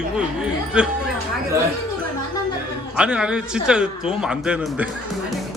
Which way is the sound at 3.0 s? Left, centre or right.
Centre.